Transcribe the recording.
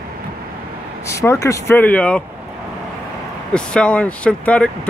Smoker's Video is selling synthetic